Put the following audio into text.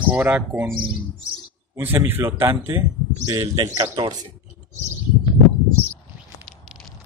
Mejora con un semiflotante del 14.